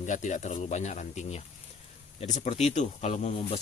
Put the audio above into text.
Sehingga tidak terlalu banyak rantingnya. Jadi seperti itu kalau mau.